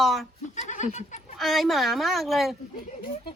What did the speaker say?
อายหมามากเลย